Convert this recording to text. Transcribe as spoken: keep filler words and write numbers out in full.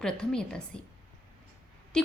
प्रथम येत असे. ती.